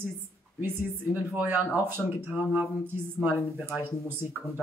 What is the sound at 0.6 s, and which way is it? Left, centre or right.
Speech, right.